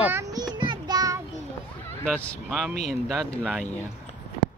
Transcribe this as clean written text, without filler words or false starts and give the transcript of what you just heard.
Mommy, not Daddy. That's Mommy and Daddy lion.